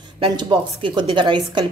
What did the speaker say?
Lunch బాక్స్కి కొద్దిగా rice కలిపి.